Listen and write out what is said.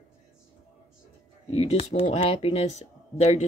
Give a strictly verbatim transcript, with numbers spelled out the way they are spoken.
You just want happiness. They're just